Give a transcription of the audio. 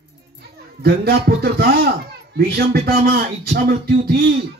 गंगा पुत्र था, भीष्म पितामह, इच्छा मृत्यु थी।